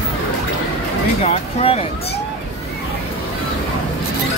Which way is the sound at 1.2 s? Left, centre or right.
Left.